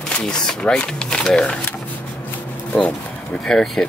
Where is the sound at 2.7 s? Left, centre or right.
Centre.